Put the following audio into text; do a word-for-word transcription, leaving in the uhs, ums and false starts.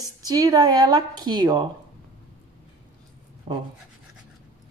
Tira ela aqui, ó. Ó.